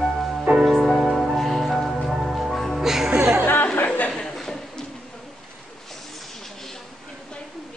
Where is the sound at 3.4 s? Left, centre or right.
Left.